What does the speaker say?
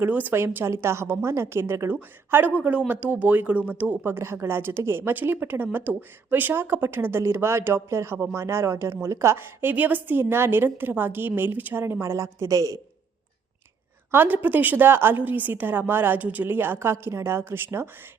ಸ್ವಯಂಚಾಲಿತ ಹವಾಮಾನ ಕೇಂದ್ರಗಳು, ಹಡಗುಗಳು ಮತ್ತು ಬೋಯ್ಗಳು ಮತ್ತು ಉಪಗ್ರಹಗಳ ಜೊತೆಗೆ ಮಚಿಲಿಪಟ್ಟಣಂ ಮತ್ತು ವಿಶಾಖಪಟ್ಟಣದಲ್ಲಿರುವ ಡಾಪ್ಲರ್ ಹವಾಮಾನ ರಾಡಾರ್ ಮೂಲಕ ಈ ವ್ಯವಸ್ಥೆಯನ್ನ ನಿರಂತರವಾಗಿ ಮೇಲ್ವಿಚಾರಣೆ ಮಾಡಲಾಗುತ್ತಿದೆ. ಆಂಧ್ರಪ್ರದೇಶದ ಅಲ್ಲೂರಿ ಸೀತಾರಾಮ ರಾಜು ಜಿಲ್ಲೆಯ ಕಾಕಿನಾಡ ಕೃಷ್ಣ.